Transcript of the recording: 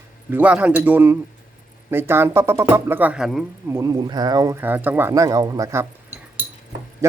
หรือว่าท่านจะโยน ในจานปั๊บปั๊บปั๊บปั๊บแล้วก็หันหมุนหมุนหาเอาหาจังหวะนั่งเอานะครับ